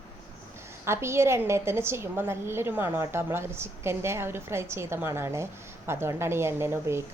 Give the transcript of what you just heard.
അപ്പോൾ ഈ ഒരു എണ്ണയിൽ തന്നെ ചെയ്യുമ്പോൾ നല്ലൊരു മണം കേട്ടോ, നമ്മളാ ഒരു ചിക്കന്റെ ആ ഒരു ഫ്രൈ ചെയ്ത മണമാണ്. അപ്പോൾ അതുകൊണ്ടാണ് ഈ എണ്ണേനെ ഉപയോഗിക്കുന്നത്.